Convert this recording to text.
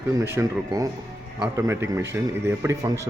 Machine இருக்கும், automatic machine. இது எப்படி ஃபங்க்ஷன்